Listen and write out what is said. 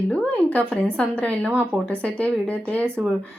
ఇంకా ఫ్రెండ్స్ అందరం వెళ్ళాము. ఆ ఫొటోస్ అయితే వీడియో అయితే.